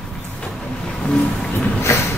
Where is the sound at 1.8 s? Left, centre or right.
Left.